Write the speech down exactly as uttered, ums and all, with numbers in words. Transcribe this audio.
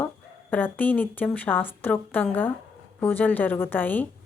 ప్రతి నిత్యం శాస్త్రోక్తంగా పూజలు జరుగుతాయి.